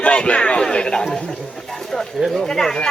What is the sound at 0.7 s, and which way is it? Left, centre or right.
Speech, left.